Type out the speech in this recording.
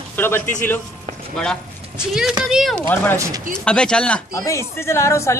थोड़ा बत्ती छीलो बड़ा। छील तो दी हूँ। और बड़ा छील। अबे चल ना। अबे इससे चला रहा हूँ साले।